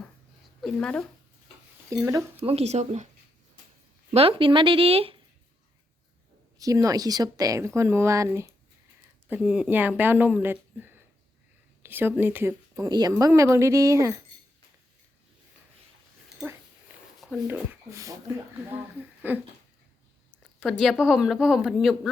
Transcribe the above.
ปินมาดู ปินมาดูเบิ่งขี้ซบนะ เบิ่งปินมาดีๆ ครีมหน่อยขี้ซบแตกทุกคนเมื่อวานนี่ เป็นยางไปเอานมเลย ขี้ซบนี่ถือปงเอี่ยมเบิ่งแม่เบิ่งดีๆฮะ โอ๊ย คนดู เพิ่นเหยียบผ้าห่มแล้วผ้าห่มเพิ่นยุบ